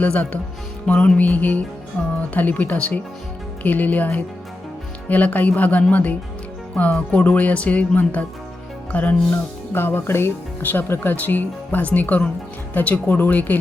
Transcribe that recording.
जातं, म्हणून मी हे थालीपीठ असे केलेले आहेत. याला काही भागांमध्ये कोडोळे असे म्हणतात, कारण गावाकडे अशा प्रकारची भाजणी करून त्याचे कोडोळे केले.